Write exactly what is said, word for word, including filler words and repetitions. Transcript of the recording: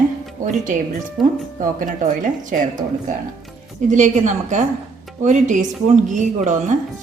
ഒരു table spoon coconut oil ചേർത്ത് കൊടുക്കുകയാണ്. ഇതിലേക്ക് നമുക്ക് ഒരു ടീസ്പൂൺ ഗീ കൂടെ ഒന്ന്.